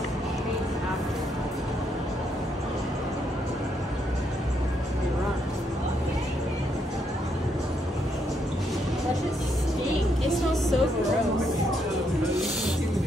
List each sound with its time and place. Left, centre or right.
10.2 s vehicle: centre
12.2 s music: centre